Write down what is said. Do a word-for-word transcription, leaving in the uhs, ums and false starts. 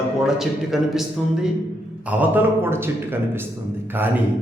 కూడా చెట్టు కనిపిస్తుంది, అవతల కూడా చెట్టు కనిపిస్తుంది. కానీ.